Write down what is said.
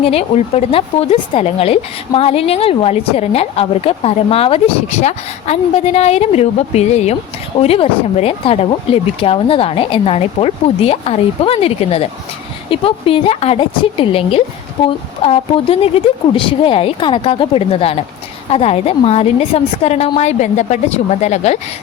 ഇങ്ങനെ ഉൾപ്പെടുന്ന പൊതുസ്ഥലങ്ങളിൽ മാലിന്യങ്ങൾ വലിച്ചെറിഞ്ഞാൽ അവർക്ക് പരമാവധി ശിക്ഷ 50,000 രൂപ പിഴയും 1 വർഷം വരെ തടവും ലഭിക്കാവുന്നതാണ് എന്നാണ് ഇപ്പോൾ പുതിയ അറിയിപ്പ് വന്നിരിക്കുന്നത്. ഇപ്പോൾ പിഴ അടച്ചിട്ടില്ലെങ്കിൽ പൊതുനികുതി കുടിശ്ശികയായി കണക്കാക്കപ്പെടുന്നതാണ്. അതായത് മാലിന്യ സംസ്കരണവുമായി ബന്ധപ്പെട്ട ചുമതലകൾ.